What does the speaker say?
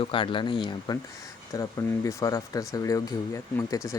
काढला नाही आहे आपण, तर आपण बिफोर आफ्टरचा व्हिडिओ घेऊयात. मग त्याच्यासाठी.